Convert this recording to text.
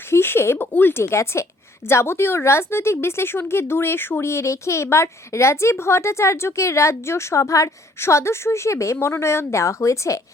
হিসেব উল্টে গেছে। যাবতীয় রাজনৈতিক বিশ্লেষণকে দূরে সরিয়ে রেখে এবার রাজীব ভট্টাচার্যকে রাজ্যসভার সদস্য হিসেবে মনোনয়ন দেওয়া হয়েছে।